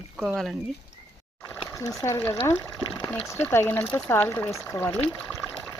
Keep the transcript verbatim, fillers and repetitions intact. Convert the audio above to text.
కలుపుకోవాలండి. చూసారు కదా, నెక్స్ట్ తగినంత సాల్ట్ వేసుకోవాలి.